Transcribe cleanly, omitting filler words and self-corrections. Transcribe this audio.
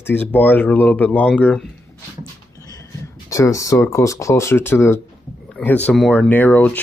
These bars were a little bit longer, so it goes closer to the, hits a more narrow.